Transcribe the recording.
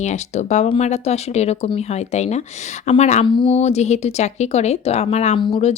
আসতো। বাবা মারা তো আসলে এরকমই হয়, তাই না? আমার আম্মুও যেহেতু চাকরি করে, তো আমার আম্মুরও।